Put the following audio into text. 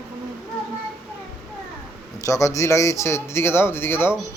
চকা দিদি লাগিয়ে দিচ্ছে, দিদিকে দাও, দিদিকে দাও।